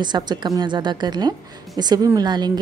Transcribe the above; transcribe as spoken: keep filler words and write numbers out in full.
हिसाब से कम या ज़्यादा कर लें। इसे भी मिला लेंगे।